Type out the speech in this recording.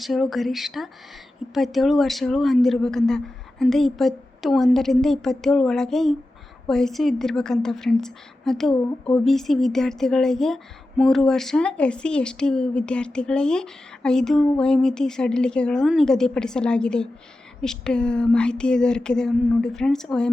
ವರ್ಷಗಳು ಗರಿಷ್ಠ 27 ವರ್ಷಗಳು ಹೊಂದಿರಬೇಕಂತ. ಅಂದರೆ 21ರಿಂದ 27 ಒಳಗೆ ವಯಸ್ಸು ಇದ್ದಿರ್ಬೇಕಂತ ಫ್ರೆಂಡ್ಸ್. ಮತ್ತು OBC ವಿದ್ಯಾರ್ಥಿಗಳಿಗೆ 3 ವರ್ಷ, SC ST ವಿದ್ಯಾರ್ಥಿಗಳಿಗೆ 5 ವಯೋಮಿತಿ ಸಡಿಲಿಕೆಗಳನ್ನು ನಿಗದಿಪಡಿಸಲಾಗಿದೆ. ಇಷ್ಟು ಮಾಹಿತಿ ದೊರಕಿದೆ ನೋಡಿ ಫ್ರೆಂಡ್ಸ್.